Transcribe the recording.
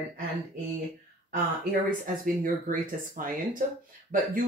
And a Aries has been your greatest client, but you